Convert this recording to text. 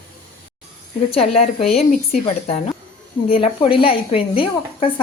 ఇంక చల్లారిపోయి మిక్సీ పడతాను. ఇంక ఇలా పొడిలా అయిపోయింది. ఒక్కసారి.